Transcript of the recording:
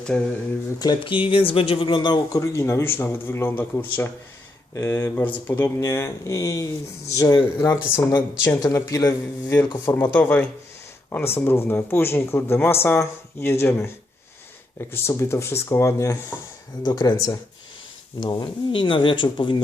Te klepki, więc będzie wyglądało jak oryginał. Już nawet wygląda, kurczę, bardzo podobnie i że ranty są nacięte na pile wielkoformatowej, one są równe. Później, kurde, masa i jedziemy. Jak już sobie to wszystko ładnie dokręcę. No i na wieczór powinno.